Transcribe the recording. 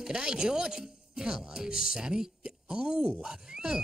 G'day, George. Hello, Sammy. Oh, hello.